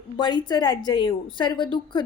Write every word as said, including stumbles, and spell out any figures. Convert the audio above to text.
बळीचं राज्य येवो, सर्व दुःख.